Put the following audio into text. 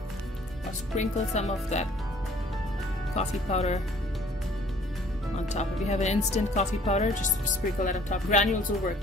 Or sprinkle some of that coffee powder on top. If you have an instant coffee powder, just sprinkle that on top. Granules will work.